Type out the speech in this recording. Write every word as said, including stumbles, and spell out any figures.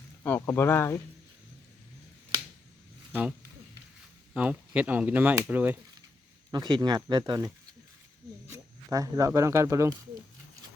ออกกับบ่ได้ เอา เอาเฮ็ดออกกินน้ำไม้ไปเลย น้องขีดงัดเลยตอนนี้ ไปเราไปต้องการปะลุง